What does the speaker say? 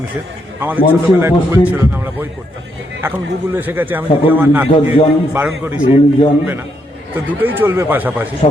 আমাদের ছোটবেলায় গুগল ছিল না, আমরা বই পড়তাম। এখন গুগল এসে গেছে, আমি যদি আমার নাতিকে বারণ করি সে শুনবে না। তো দুটোই চলবে পাশাপাশি।